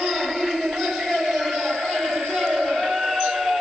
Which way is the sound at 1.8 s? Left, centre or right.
Centre.